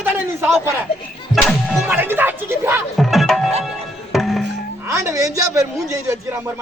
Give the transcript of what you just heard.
தானே நீ சாவ போற. உம்மா இங்கதான் அடிச்சுக்கிறியா? ஆண்டவன் எஞ்சா பேர் மூஞ்சி எழுதி வச்சுக்கிறான் பாரு.